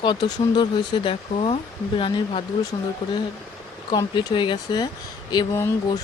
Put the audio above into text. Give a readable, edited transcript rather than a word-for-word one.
কত সুন্দর হয়েছে দেখো, বিরিয়ানির ভাতগুলো সুন্দর করে কমপ্লিট হয়ে গেছে এবং গোশ।